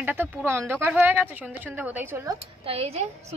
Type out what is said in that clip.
এটা তো পুরো অন্ধকার হয়ে গেছে, সন্ধ্যে সন্ধ্যে হতেই চললো। তাই এই যে।